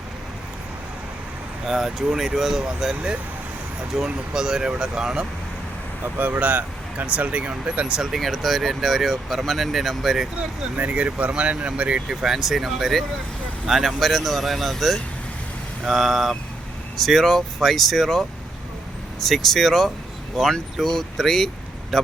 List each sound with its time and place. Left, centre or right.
1.6 s speech: centre
6.1 s speech: right
8.1 s speech: centre
10.8 s speech: right
12.0 s speech: centre